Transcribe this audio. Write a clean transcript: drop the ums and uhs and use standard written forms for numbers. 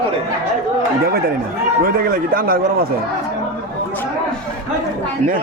এটা কইতারি না, রইতে গেলে কি ঠান্ডা গরম আছে? নে।